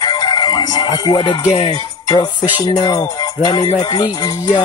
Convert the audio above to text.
Aku ada gang professional, running my clique, iya.